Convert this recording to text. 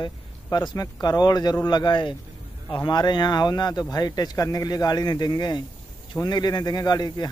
पर उसमें करोड़ ज़रूर लगाए। और हमारे यहाँ हो ना तो भाई टच करने के लिए गाड़ी नहीं देंगे, छूने के लिए नहीं देंगे गाड़ी की।